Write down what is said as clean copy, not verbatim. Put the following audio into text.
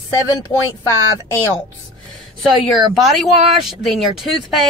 7.5 ounce. So your body wash, then your toothpaste.